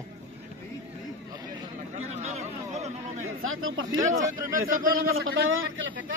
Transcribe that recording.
Saca un partido, le está pegando la patada.